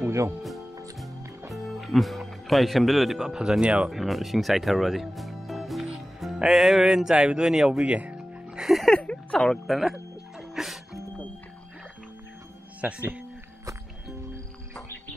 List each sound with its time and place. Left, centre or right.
1.5 s speech: centre
3.9 s speech: centre
7.8 s speech: right
8.2 s music: centre
8.6 s speech: centre
8.9 s speech: centre
9.4 s speech: centre
9.8 s music: centre
12.8 s speech: right